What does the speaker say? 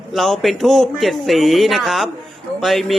เราเป็นธูปเจ็ดสีนะครับ ไปมี